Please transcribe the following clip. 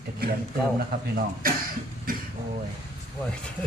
จะเขียนเติมนะครับพี่น้อง โอ้ย โอ้ย